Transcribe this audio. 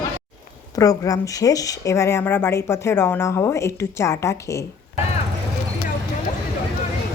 Programme শেষ, এবারে আমরা বাড়ির পথে রওনা হব একটু চাটা খেয়ে।